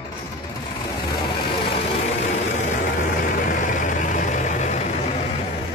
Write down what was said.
(no speech)